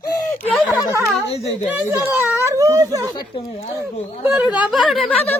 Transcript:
এই যে।